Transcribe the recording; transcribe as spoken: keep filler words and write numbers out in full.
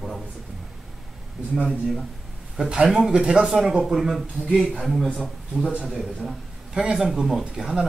뭐라고 했었던 거야. 무슨 말인지 이해가? 그 닮음, 그 대각선을 그어버리면 두 개의 닮음에서 둘 다 찾아야 되잖아. 평행선 그으면 어떻게? 하나는.